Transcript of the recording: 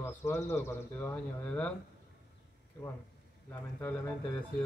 Basualdo, de 42 años de edad, que bueno, lamentablemente había sido